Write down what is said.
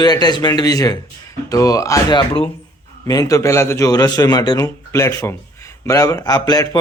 Attachment બી છે. તો આ છે આપણું મેઇન. તો પહેલાં તો જો રસોઈ માટેનું પ્લેટફોર્મ, બરાબર? આ પ્લેટફોર્મ.